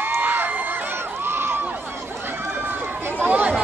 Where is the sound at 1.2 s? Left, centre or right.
Right.